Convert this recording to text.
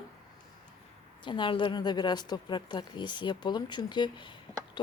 Kenarlarını da biraz toprak takviyesi yapalım. Çünkü